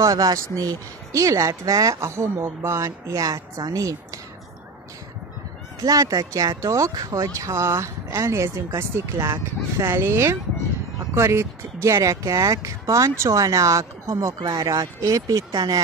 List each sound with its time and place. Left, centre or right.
0.0 s speech: right
5.9 s speech: right